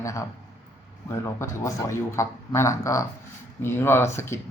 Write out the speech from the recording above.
นะครับ โดยรวมก็ถือว่าสวยอยู่ครับ ไม้หลังก็มีรอยสะกิด